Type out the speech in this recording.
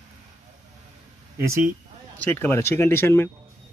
AC, seat cover अच्छी condition में।